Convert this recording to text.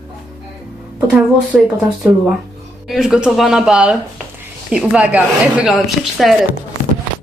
Potem włosy i potem styluwa. Już gotowa na bal. I uwaga, jak wygląda? 3, 4.